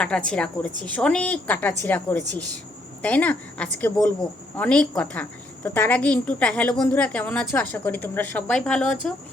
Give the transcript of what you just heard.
কাটাছিড়া করেছিস, অনেক কাটাছিড়া করেছিস, তাই না? আজকে বলবো অনেক কথা। তো তার আগে ইন্টুটা, হ্যালো বন্ধুরা, কেমন আছো? আশা করি তোমরা সবাই ভালো আছো।